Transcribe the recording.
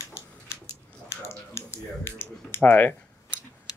All right.